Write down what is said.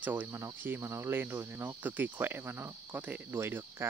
Chồi mà nó khi mà nó lên rồi thì nó cực kỳ khỏe và nó có thể đuổi được cả.